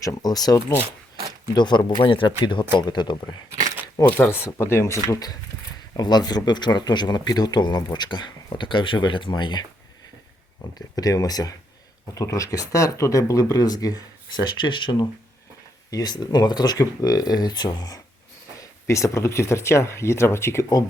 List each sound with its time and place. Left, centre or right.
0.0 s speech: left
1.5 s speech: left
2.7 s speech: left
4.2 s speech: left
5.1 s speech: left
10.8 s speech: left
15.9 s speech: left
18.6 s speech: left